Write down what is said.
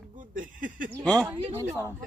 Ah. 1000 francs.